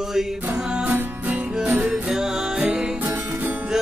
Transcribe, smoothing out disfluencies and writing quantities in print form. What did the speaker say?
कोई बात बिगड़ जाए।